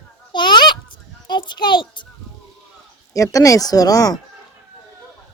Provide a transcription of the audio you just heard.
எத்தனை எஸ் வரும்?